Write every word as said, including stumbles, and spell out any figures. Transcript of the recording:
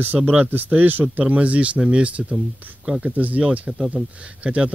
Собрать, ты стоишь, вот тормозишь на месте, там, как это сделать, хотя там, хотя.